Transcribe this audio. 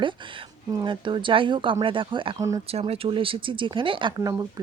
তো যাই হোক, আমরা দেখো এখন হচ্ছে আমরা চলে এসেছি যেখানে 1 নম্বর।